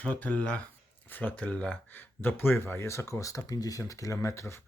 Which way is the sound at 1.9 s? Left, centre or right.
Left.